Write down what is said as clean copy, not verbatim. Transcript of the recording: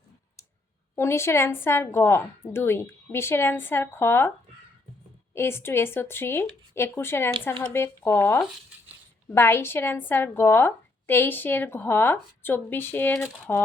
19-এর answer গ 2, 20-এর answer খ H2SO3, 21-এর answer হবে ক, 22-এর অ্যান্সার গ, 23-এর ঘ, 24-এর ঘ।